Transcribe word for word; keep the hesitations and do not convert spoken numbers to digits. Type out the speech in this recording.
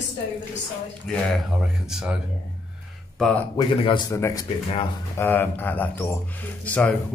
Just over the side. Yeah, I reckon so. Yeah. But we're gonna go to the next bit now, um, at that door. So.